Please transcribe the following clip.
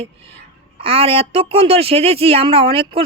আর এতক্ষণ ধরে সেজেছি আমরা, অনেকক্ষণ।